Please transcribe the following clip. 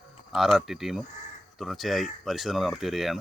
RRT ടീമും തുടർച്ചയായി പരിശോധന നടത്തി വരികയാണ്.